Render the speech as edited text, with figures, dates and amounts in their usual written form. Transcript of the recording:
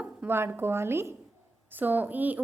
వాడుకోవాలి. సో ఈ